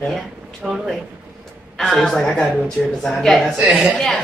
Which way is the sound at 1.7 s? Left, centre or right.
Centre.